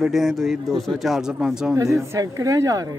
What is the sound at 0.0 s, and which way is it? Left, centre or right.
Speech, centre.